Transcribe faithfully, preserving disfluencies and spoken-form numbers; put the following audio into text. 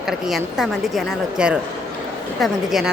ఇక్కడికి ఎంతమంది జనాలు వచ్చారు, ఎంతమంది జనాలు.